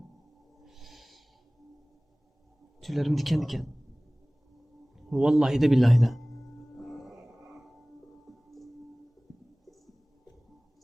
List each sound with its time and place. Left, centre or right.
0.6 s owl: centre
2.8 s speech: centre
5.0 s a sound: centre
7.3 s music: right
8.3 s music: centre